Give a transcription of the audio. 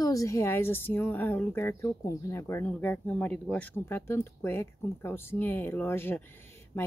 R$ 12, assim, é o lugar que eu compro, né? Agora, no lugar que meu marido gosta de comprar tanto cueca como calcinha, é loja.